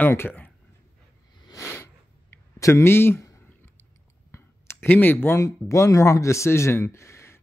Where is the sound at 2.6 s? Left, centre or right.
Left.